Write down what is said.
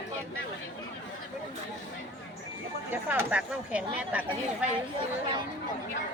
จะเฝ้าตักน้ำแข็งแม่ตักอันนี้ไว้ซื้อ